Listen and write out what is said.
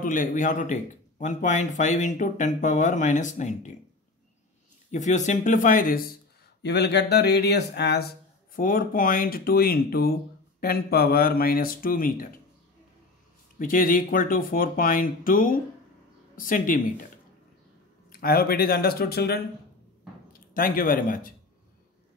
We have to take 1.5 into 10 power minus 19. If you simplify this, you will get the radius as 4.2 into 10 power minus 2 meter, which is equal to 4.2 centimeter. I hope it is understood, children. Thank you very much.